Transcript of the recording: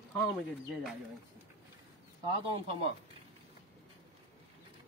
Hamı gedəcək rayonun içinə. Saat 10 tamam.